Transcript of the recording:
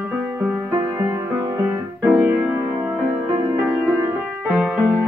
(no speech)